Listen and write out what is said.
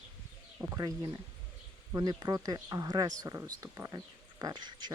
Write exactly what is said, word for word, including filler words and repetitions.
України. Вони проти агресора виступають в першу чергу.